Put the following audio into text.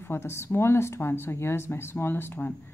For the smallest one, so here's my smallest one.